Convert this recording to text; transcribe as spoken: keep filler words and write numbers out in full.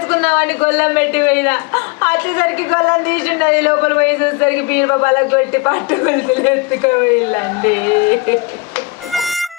చేసుకుందామని గొల్లం పెట్టి పోయినా, వచ్చేసరికి గొల్లం తీసి ఉన్నది. లోపల పోయి చూసేసరికి బీరువా బల కొట్టి పట్టు కొలుసులు ఎత్తుకోపోయిల్లండి.